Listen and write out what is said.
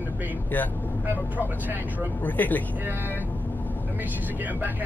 In the bin. Yeah. Have a proper tantrum. Really? Yeah. The missus are getting back.